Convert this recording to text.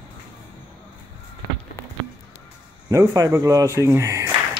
No fiberglassing.